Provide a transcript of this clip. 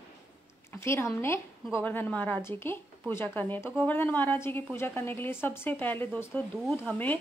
फिर हमने गोवर्धन महाराज जी की पूजा करनी है। तो गोवर्धन महाराज जी की पूजा करने के लिए सबसे पहले दोस्तों दूध हमें